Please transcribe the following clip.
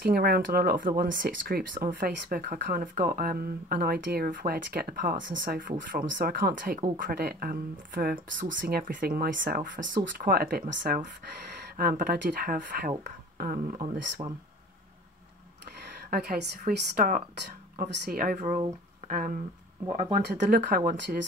Around on a lot of the 1/6 groups on Facebook, I kind of got an idea of where to get the parts and so forth from, so I can't take all credit for sourcing everything myself. I sourced quite a bit myself, but I did have help on this one. Okay, so if we start, obviously overall, what I wanted, the look I wanted is